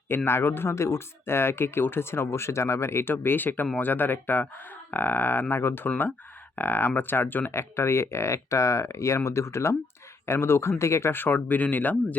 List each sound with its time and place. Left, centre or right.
0.3 s speech: left
5.9 s speech: left
7.5 s speech: left
11.1 s speech: left